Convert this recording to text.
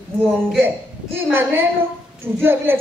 Muongee hii maneno tujue vile.